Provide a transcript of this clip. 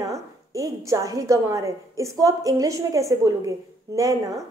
एक जाहिल गंवार है, इसको आप इंग्लिश में कैसे बोलोगे? नैना।